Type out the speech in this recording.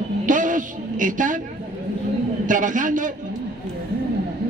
Todos están trabajando.